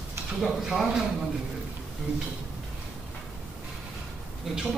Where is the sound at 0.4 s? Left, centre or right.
Centre.